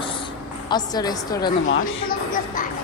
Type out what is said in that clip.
Asya restoranı var.